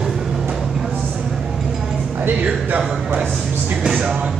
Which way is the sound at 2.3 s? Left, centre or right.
Right.